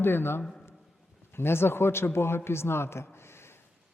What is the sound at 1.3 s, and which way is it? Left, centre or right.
A man's voice, left.